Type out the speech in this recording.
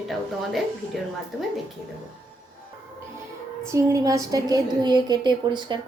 সেটাও তোমাদের ভিডিওর মাধ্যমে দেখিয়ে দেবো। চিংড়ি মাছটাকে ধুয়ে কেটে পরিষ্কার।